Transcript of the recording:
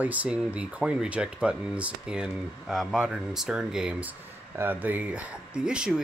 Placing the coin reject buttons in modern Stern games. The issue